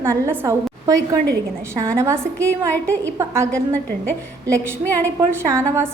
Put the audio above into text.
നല്ല പോയിക്കൊണ്ടിരിക്കുന്നത്. ഷാനവാസിക്കയുമായിട്ട് ഇപ്പോൾ അകന്നിട്ടുണ്ട്. ലക്ഷ്മിയാണിപ്പോൾ ഷാനവാസ്.